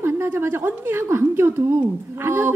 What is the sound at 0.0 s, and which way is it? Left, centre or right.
A woman's voice, right.